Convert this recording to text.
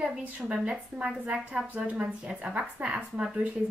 Wie ich es schon beim letzten Mal gesagt habe, sollte man sich als Erwachsener erstmal durchlesen,